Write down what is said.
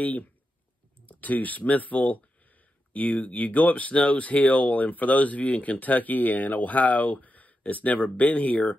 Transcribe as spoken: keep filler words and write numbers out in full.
To Smithville. You, you go up Snow's Hill, and for those of you in Kentucky and Ohio that's never been here,